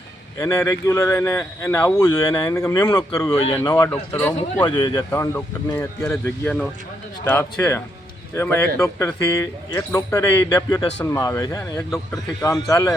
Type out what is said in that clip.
એને રેગ્યુલર એને આવવું જોઈએ અને એને નિમણૂક કરવી જોઈએ, નવા ડૉક્ટરો મૂકવા જોઈએ. જે ત્રણ ડૉક્ટરની અત્યારે જગ્યાનો સ્ટાફ છે, તેમાં એક ડૉક્ટર એ ડેપ્યુટેશનમાં આવે છે અને એક ડૉક્ટરથી કામ ચાલે.